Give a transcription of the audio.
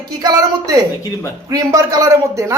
কি কালারের মধ্যে? ক্রিমবার। ক্রিমবার কালারের মধ্যে না?